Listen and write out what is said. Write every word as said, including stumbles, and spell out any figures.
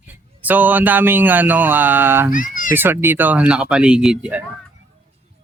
So, ang daming ano, ah, resort dito nakapaligid. Yan.